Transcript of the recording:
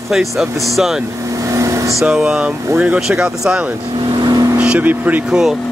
Place of the sun. So we're gonna go check out this island. Should be pretty cool.